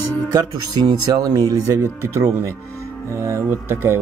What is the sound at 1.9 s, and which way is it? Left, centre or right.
Speech, right.